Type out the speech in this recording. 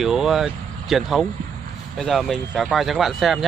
Kiểu truyền thống. Bây giờ mình sẽ quay cho các bạn xem nhé.